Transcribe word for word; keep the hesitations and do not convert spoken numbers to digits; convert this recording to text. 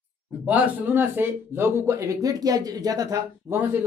Barcelona से लोगों को एवैक्यूएट किया जाता था, वहां से।